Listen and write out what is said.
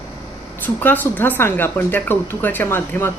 चुकासुद्धा सांगा, पण त्या कौतुकाच्या माध्यमातून.